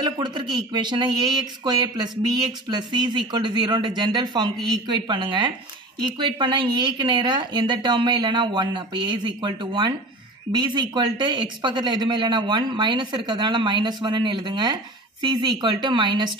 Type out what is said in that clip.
இதில் கொடுத்துருக்க ஈக்குவேஷனை ax square plus bx plus c is equal to 0ன்ற general ஃபார்முக்கு ஈக்குவேட் பண்ணுங்கள். ஈக்குவேட் பண்ணால் ஏக்கு நேராக எந்த டேர்மே இல்லைனா ஒன். அப்போ a is equal to 1, b is equal to x பக்கத்தில் எதுவுமே இல்லைனா ஒன், மைனஸ் இருக்கிறதுனால மைனஸ் ஒன்னு எழுதுங்க. C is equal to minus.